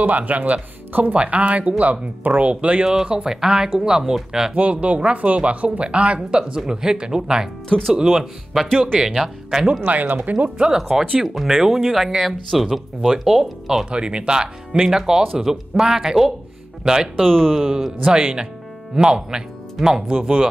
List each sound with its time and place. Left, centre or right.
0.0 s speech: right
2.4 s speech: right
2.8 s speech: right
4.6 s speech: right; by 9.7 s centre
9.8 s speech: right
10.8 s speech: centre
13.8 s speech: right
17.2 s speech: centre
17.6 s speech: centre
18.1 s speech: right